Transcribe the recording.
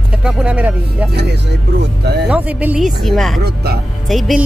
È proprio una meraviglia. Sei brutta, eh? No, sei bellissima. Brutta. Sei bellissima.